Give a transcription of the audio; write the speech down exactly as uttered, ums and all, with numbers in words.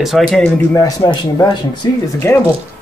So I can't even do mass smashing and bashing. See, it's a gamble.